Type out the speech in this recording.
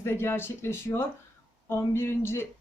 Gerçekleşiyor. 11.